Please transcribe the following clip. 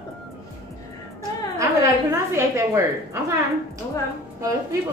I be like, pronunciate that word. Okay. Okay. So people.